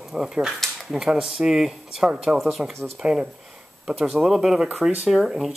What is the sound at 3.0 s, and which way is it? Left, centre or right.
Speech, right.